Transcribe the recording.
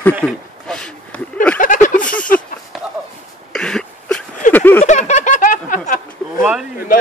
Why do you?